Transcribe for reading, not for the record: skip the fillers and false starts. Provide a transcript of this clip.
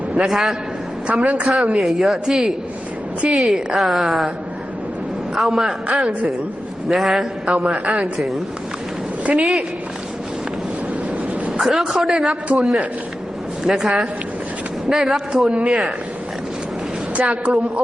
นะคะทำเรื่องข้าวเนี่ยเยอะที่ เอามาอ้างถึงนะคะเอามาอ้างถึง ทีนี้ แล้วเขาได้รับทุนเนี่ย นะคะ ได้รับทุนเนี่ย จากกลุ่ม